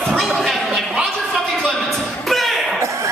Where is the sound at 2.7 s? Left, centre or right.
Right.